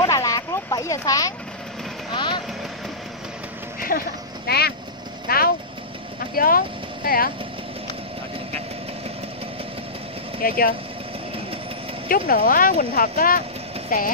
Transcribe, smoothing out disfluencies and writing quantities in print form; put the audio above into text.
Đà Lạt lúc 7 giờ sáng. Đó. Nè, đâu? Mặc vô. Đây hả? Ghê chưa? Chút nữa Quỳnh Thật á sẽ.